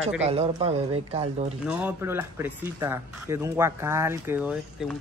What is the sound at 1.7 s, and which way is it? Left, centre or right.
Speech, centre.